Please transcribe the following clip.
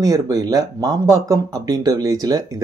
நியர்பையில் மாம்பாக்கம் அப்படின்ற வில்லேஜில் இந்த